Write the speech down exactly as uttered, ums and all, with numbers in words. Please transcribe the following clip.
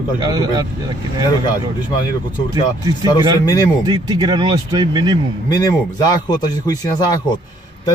Pochopit. Já, já taky ne, nedokážu. Když má někdo kocourka, Ty, ty, ty starost je minimum. Ty, ty granule stojí minimum. Minimum. Záchod, takže chodí si na záchod.